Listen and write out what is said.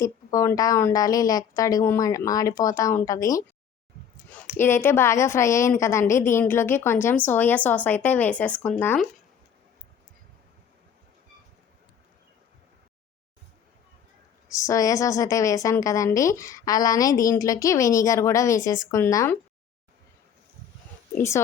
తిప్పుకుంటూ ఉండాలి, లేకపోతే అడుగు మాడిపోతూ ఉంటుంది. ఇదైతే బాగా ఫ్రై అయింది కదండి. దీంట్లోకి కొంచెం సోయా సాస్ అయితే వేసేసుకుందాం. సోయా సాస్ అయితే వేసాను కదండి. అలానే దీంట్లోకి వెనిగర్ కూడా వేసేసుకుందాం. ఈ